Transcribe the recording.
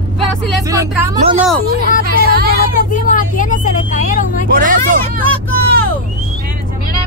Pero si le encontramos. No, no. Sí, pero nosotros vimos a quienes se le cayeron, no es por eso. ¡Coco! Miren.